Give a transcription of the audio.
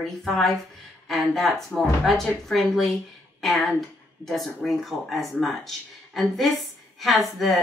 $35, and that's more budget friendly and doesn't wrinkle as much. And this has the